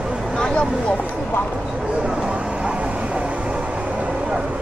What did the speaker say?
那要不我付吧。